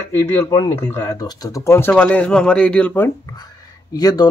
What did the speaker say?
EDL point निकल गया है दोस्तों। तो कौन से वाले हैं इसमें हमारे EDL point? ये दोनों।